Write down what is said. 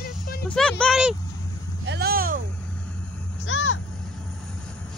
What's up, buddy? Hello. What's up?